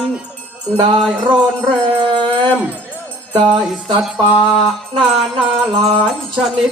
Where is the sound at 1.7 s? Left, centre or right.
Right.